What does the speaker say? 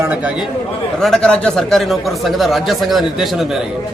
ಕಾರಣಕ್ಕಾಗಿ ಕರ್ನಾಟಕ ರಾಜ್ಯ ಸರ್ಕಾರಿ ನೌಕರರ ಸಂಘದ ರಾಜ್ಯ ಸಂಘದ ನಿರ್ದೇಶನದ ಮೇರೆಗೆ.